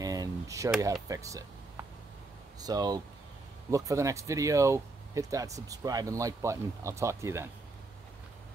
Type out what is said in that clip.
And show you how to fix it. So look for the next video, hit that subscribe and like button. I'll talk to you then.